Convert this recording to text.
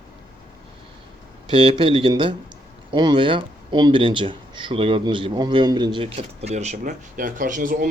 PvP liginde 10 veya 11. Şurada gördüğünüz gibi 10 veya 11. Catlet'ler yarışabiliyor. Yani karşınıza 10